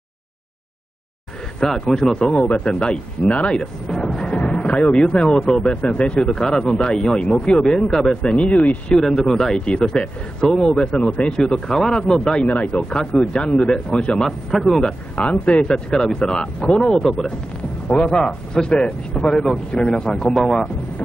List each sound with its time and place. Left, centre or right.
1.6 s speech: centre
3.9 s music: centre
4.2 s music: left
5.0 s speech: centre
8.9 s speech: centre
9.7 s speech: centre
12.4 s speech: left
15.5 s speech: centre
20.3 s speech: centre